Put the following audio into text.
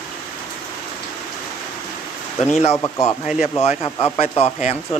ตัวนี้เราประกอบให้เรียบร้อยครับ เอาไปต่อแผงโซ